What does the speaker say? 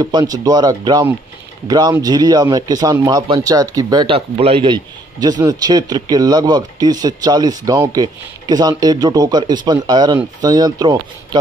पंच द्वारा ग्राम झिरिया में किसान महापंचायत की बैठक बुलाई गई, जिसमें क्षेत्र के लगभग 30 से 40 गांव के किसान एकजुट होकर स्पंज आयरन संयंत्रों का